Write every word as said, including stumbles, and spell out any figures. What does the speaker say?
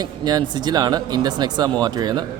ഞാൻ സിജിലാണ്, ഇൻഡസ് നെക്സ മൂവാറ്റുപുഴയിൽ നിന്ന്.